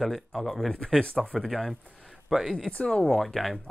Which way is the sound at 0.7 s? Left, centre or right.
Left.